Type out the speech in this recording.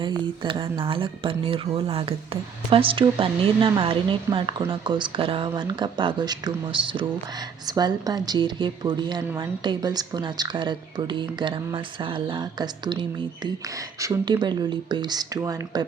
ಈ ಥರ 4 ಪನ್ನೀರ್ ರೋಲ್ ಆಗುತ್ತೆ. ಫಸ್ಟು ಪನ್ನೀರ್ನ ಮ್ಯಾರಿನೇಟ್ ಮಾಡ್ಕೊಳಕ್ಕೋಸ್ಕರ 1 ಕಪ್ ಆಗೋಷ್ಟು ಮೊಸರು, ಸ್ವಲ್ಪ ಜೀರಿಗೆ ಪುಡಿ and 1 table spoon ಅಚ್ಕಾರದ ಪುಡಿ, ಗರಂ ಮಸಾಲ, ಕಸ್ತೂರಿ ಮೇಥಿ, ಶುಂಠಿ ಬೆಳ್ಳುಳ್ಳಿ ಪೇಸ್ಟು ಆ್ಯಂಡ್.